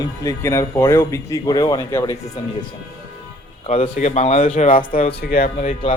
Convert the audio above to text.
কেনার পরেও বিক্রি করেও অনেকে আবার এক্সএসআর নিয়েছেন। কাজ হচ্ছে গিয়ে বাংলাদেশের রাস্তায় হচ্ছে গিয়ে আপনার এই ক্লাস।